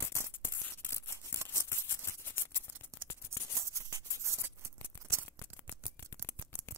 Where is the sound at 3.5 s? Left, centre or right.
Right.